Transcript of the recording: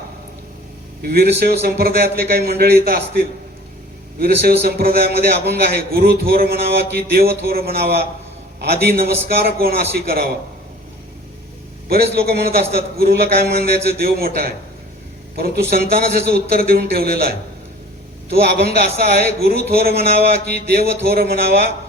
वीरशैव संप्रदायातले काही मंडळी इथं असतील. वीरशैव संप्रदायामध्ये अभंग आहे, गुरु थोर म्हणावा की देव थोर म्हणावा, आधी नमस्कार कोणाशी करावा. बरेच लोक म्हणत असतात गुरुला काय मान द्यायचं, देव मोठा आहे. परंतु संतांना त्याचं उत्तर देऊन ठेवलेलं आहे. तो अभंग असा आहे, गुरु थोर म्हणावा की देव थोर म्हणावा.